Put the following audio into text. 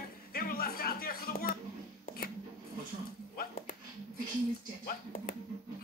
They were left out there for the world. What's wrong? What? The king is dead. What?